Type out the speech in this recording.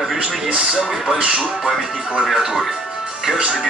Набережной есть самый большой памятник клавиатуре. Каждый.